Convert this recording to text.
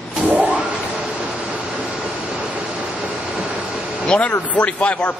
145